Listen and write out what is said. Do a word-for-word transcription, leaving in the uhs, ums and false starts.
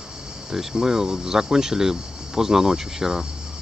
То есть мы вот закончили поздно ночью вчера.